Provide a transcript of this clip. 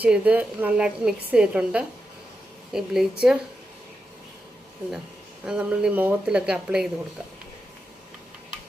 ചെയ്ത് നല്ലതായിട്ട് മിക്സ് ചെയ്തിട്ടുണ്ട് ഈ ബ്ലീച്ച്. എന്താ, അത് നമ്മൾ ഈ മുഖത്തിലൊക്കെ അപ്ലൈ ചെയ്ത് കൊടുക്കാം.